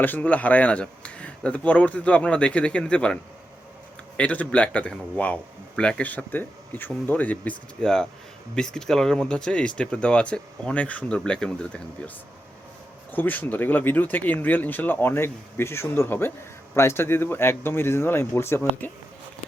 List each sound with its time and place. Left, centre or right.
0.0 s a man's voice: left
4.2 s a man's voice: centre
7.8 s a man's voice: centre
13.1 s speech: left